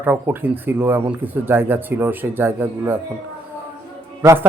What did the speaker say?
কঠিন ছিল, এমন কিছু জায়গা ছিল, সেই জায়গাগুলো এখন রাস্তা।